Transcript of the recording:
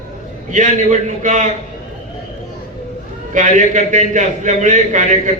या निवडणुका कार्यकर्त्यांच्या असल्यामुळे कार्यकर्ते.